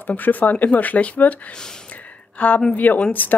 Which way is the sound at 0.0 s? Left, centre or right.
Left.